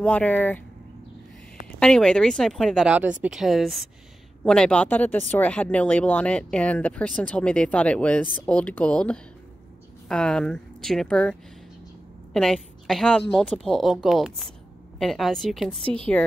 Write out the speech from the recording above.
Water. Anyway, the reason I pointed that out is because when I bought that at the store, it had no label on it, and the person told me they thought it was old gold juniper. And I have multiple old golds, and as you can see here,